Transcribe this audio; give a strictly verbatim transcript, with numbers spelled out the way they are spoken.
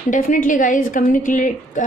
Definitely guys, communicate.